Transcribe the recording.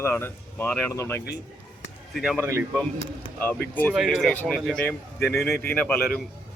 മാറുകയാണെന്നുണ്ടെങ്കിൽ, ഞാൻ പറഞ്ഞില്ലേ, ഇപ്പം ബിഗ് ബോസിന്റെയും ഏഷ്യനെറ്റിന്റെയും ജെന്യൂനിറ്റീനെ പലരും.